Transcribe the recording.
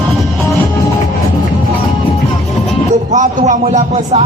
Dupha tuwa mula po sa